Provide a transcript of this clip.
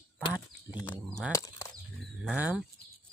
4, 5, 6.